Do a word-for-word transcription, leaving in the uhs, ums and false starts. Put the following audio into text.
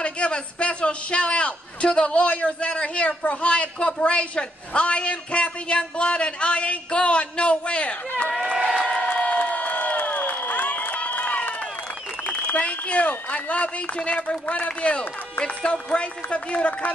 To give a special shout out to the lawyers that are here for Hyatt Corporation. I am Kathy Youngblood and I ain't going nowhere. Thank you. I love each and every one of you. It's so gracious of you to come.